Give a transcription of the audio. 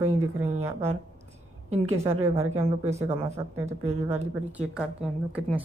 दिख रही हैं यहाँ पर। इनके सर्वे भर के हम लोग पैसे कमा सकते हैं। तो पहली वाली पर ही चेक करते हैं हम लोग कितने।